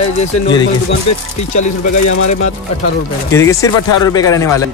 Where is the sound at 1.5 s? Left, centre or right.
Left.